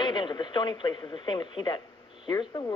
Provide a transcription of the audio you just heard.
Into the stony places, the same as he that hears the word.